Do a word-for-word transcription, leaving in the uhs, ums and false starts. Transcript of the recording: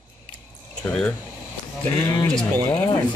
Trevere. Damn, we just pulling everything.